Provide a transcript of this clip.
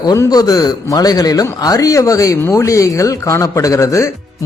9 மலைகளிலும் அரிய வகை மூலிகைகள் காணப்படுகிறது.